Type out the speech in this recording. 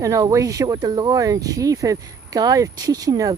In our relationship with the Lord and Jesus, God is teaching us.